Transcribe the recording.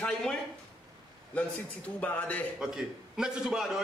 Kay mwen, nan ti twou baradè. Ok. Nan ti twou baradè.